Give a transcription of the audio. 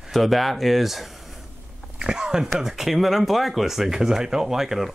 So that is another game that I'm blacklisting because I don't like it at